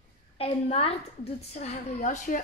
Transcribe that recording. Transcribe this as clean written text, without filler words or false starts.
In maart doet ze haar jasje.